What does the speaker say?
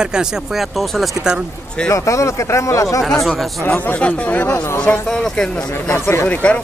Mercancía fue a todos se las quitaron. Sí. No, todos los que traemos las hojas, no, pues son todos los que nos perjudicaron.